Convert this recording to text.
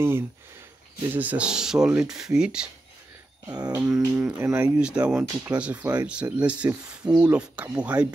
This is a solid feed, and I use that one to classify it. So let's say full of carbohydrates.